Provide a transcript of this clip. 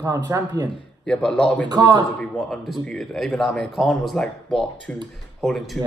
Pound champion. Yeah, but a lot of individuals would be undisputed. Even Amir Khan was like, what, holding two